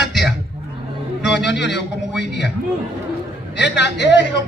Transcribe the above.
Atia ndũnyoni ũrĩa ũkũmũgũithia. Ĩna.